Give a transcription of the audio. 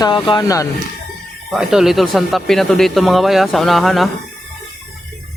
Sa kanan. Ito, Little Santa Fe na to dito mga bay ha, sa unahan ha.